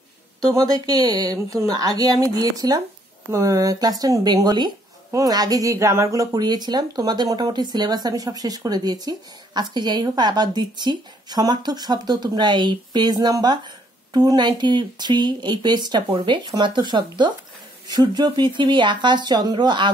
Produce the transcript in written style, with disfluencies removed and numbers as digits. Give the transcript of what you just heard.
তোমাদেরকে আগে আমি দিয়েছিলাম ক্লাস 10 বেঙ্গলি, আগে যে গ্রামারগুলো পড়িয়েছিলাম তোমাদের মোটামুটি সিলেবাস আমি সব শেষ করে দিয়েছি। আজকে যাই হোক আবার দিচ্ছি। সমার্থক শব্দ তোমরা এই পেজ নাম্বার 293 এই পেজটা পড়বে। সমার্থক শব্দ সূর্য, পৃথিবী, আকাশ, চন্দ্র,